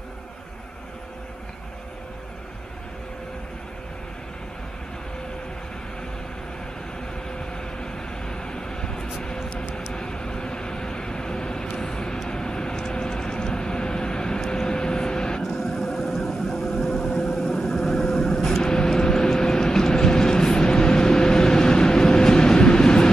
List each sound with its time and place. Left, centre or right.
7.2 s vehicle: centre
9.2 s music: centre
9.9 s vehicle: centre
15.4 s vehicle: centre